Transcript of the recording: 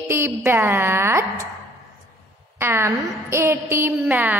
T bat, M A T mat.